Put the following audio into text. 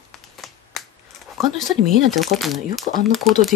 他の人に見えないって分かってるのによくあんな行動で。